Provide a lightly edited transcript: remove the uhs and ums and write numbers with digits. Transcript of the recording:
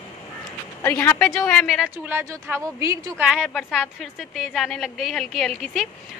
और यहाँ पे जो है मेरा चूल्हा जो था वो भीग चुका है, बरसात फिर से तेज़ आने लग गई हल्की हल्की सी।